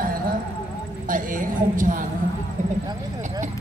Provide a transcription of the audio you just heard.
ครับ แต่เอ๋คมชาญนะครับ